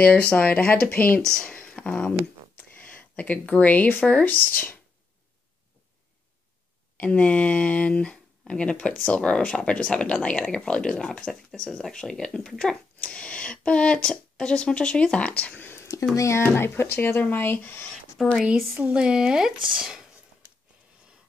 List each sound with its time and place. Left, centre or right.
0.3 s speech: left
1.2 s speech: centre
1.5 s a sound: centre
4.2 s speech: left
7.0 s speech: left
16.2 s speech: left
16.5 s speech: left
18.1 s speech: centre
18.9 s speech: centre